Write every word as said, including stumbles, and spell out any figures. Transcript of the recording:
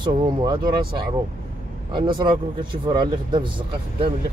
هادو راه صعبوا الناس، راكم كتشوفوا راه اللي خدام في الزنقة خدام، اللي.